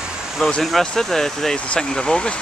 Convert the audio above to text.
For those interested, today is the 2nd of August.